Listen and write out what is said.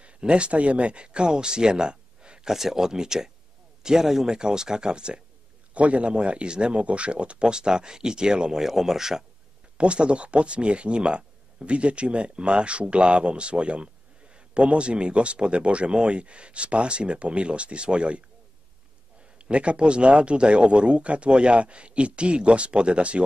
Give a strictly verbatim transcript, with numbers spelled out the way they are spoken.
Nestaje me kao sjena kad se odmiče, tjeraju me kao skakavce. Koljena moja iznemogoše od posta i tijelo moje omrša. Postadoh podsmijeh njima, videći me mašu glavom svojom. Pomozi mi, Gospode Bože moj, spasi me po milosti svojoj. Neka poznadu da je ovo ruka tvoja i ti, Gospode, da si.